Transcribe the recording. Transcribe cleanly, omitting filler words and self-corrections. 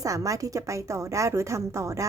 สามารถที่จะไปต่อได้หรือทำต่อได้